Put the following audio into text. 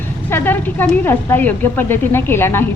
सदर ठिकाणी रस्ता योग्य पद्धतीने केला नाही.